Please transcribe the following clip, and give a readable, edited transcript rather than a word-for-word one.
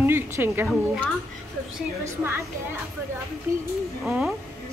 Ny Tinka-hue. Mor, kan du se, hvor smart det er at få det op i bilen? Mm.